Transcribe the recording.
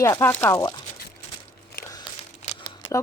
อะผ้าเก่าอะ แล้ว